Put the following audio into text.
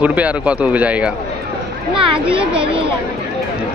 ঘুরবে আর কত জায়গা? না, দিয়ে বেরিয়ে যাবে।